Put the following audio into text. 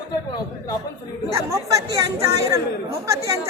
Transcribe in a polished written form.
இந்த 35,000.